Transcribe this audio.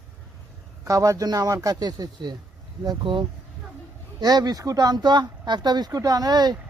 খাবার জন্য আমার কাছে এসেছে। দেখো, এ বিস্কুট আনতো, একটা বিস্কুট আন। এই।